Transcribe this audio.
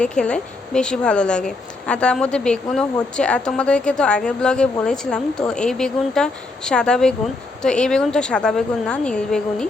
খেলে বেশি ভালো লাগে। আর তার মধ্যে বেগুনও হচ্ছে। আর তোমাদেরকে তো আগের ব্লগে বলেছিলাম, তো এই বেগুনটা সাদা বেগুন, তো এই বেগুনটা সাদা বেগুন না, নীল বেগুনই।